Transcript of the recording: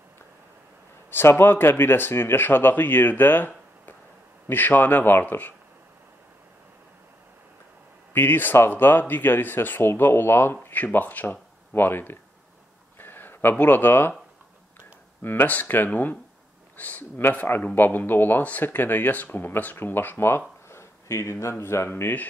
Səba qəbiləsinin yaşadığı yerdə nişanə vardır. Biri sağda, digəri isə solda olan iki bağça var idi. Və burada məskənun, məf'əlun babında olan səkənə yəskunu, məskunlaşmaq feilindən düzəlmiş.